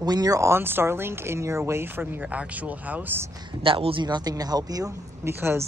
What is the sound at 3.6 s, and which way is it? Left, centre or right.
Speech, right.